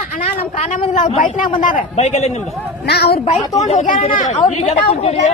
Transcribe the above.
ಅಣ್ಣ, ನಮ್ ಕಾನ ಬಂದಿಲ್ಲ, ಅವ್ರ ಬೈಕ್ನಾಗ ಬಂದಾರ. ಬೈಕಲ್ಲಿ ನಿಮ್ದು? ನಾ ಅವ್ರ ಬೈಕ್ ತಗೊಂಡ್ ಹೋಗ್ಯಾರಣ್ಣ, ಅವ್ರ. ಈಗ ಎದಕ್ ಕುಂತೀರಿ?